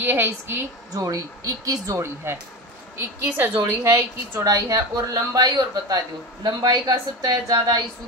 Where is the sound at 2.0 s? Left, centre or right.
Right.